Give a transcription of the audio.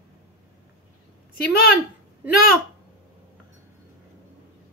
Simón, no.